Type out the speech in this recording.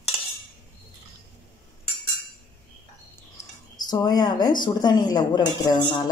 சோயாவை சுடுதண்ணியில் ஊற வைக்கிறதுனால.